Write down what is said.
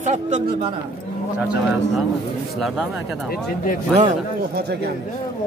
Sotdim mana. Charchamayapsizlarmi? Sizlardanmi, akadanmi? Yo'q, u hoji akam.